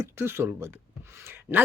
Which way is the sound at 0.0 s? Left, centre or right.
Right.